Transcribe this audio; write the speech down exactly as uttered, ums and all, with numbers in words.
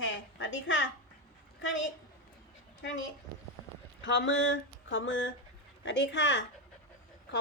สวัสดีค่ะ ข้างนี้ ข้างนี้ ขอมือ ขอมือ สวัสดีค่ะ